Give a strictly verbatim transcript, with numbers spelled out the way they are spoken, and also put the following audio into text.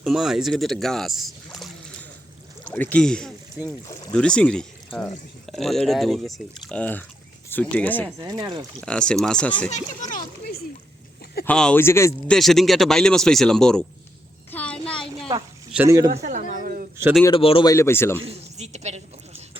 মা, এই জায়গাতে একটা গাছ, এটা কি দড়ি চিংড়ি? এটা দু- আহ, ছুটে গেছে। আছে মাছ আছে। হ্যাঁ, ওই জায়গায় দে- সেদিনকে একটা বাইলে মাছ পাইছিলাম বড়। সেদিন একটা সেদিন একটা বড় বাইলে পাইছিলাম।